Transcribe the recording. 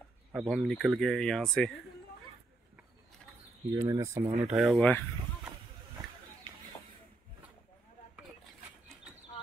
अब हम निकल गए यहाँ से। ये मैंने सामान उठाया हुआ है।